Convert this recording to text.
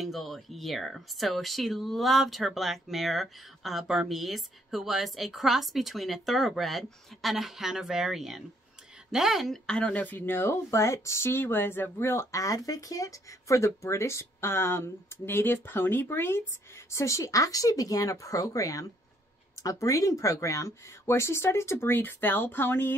Single year. So she loved her black mare, Burmese, who was a cross between a thoroughbred and a Hanoverian. Then, I don't know if you know, but she was a real advocate for the British native pony breeds. So she actually began a program, a breeding program, where she started to breed fell ponies.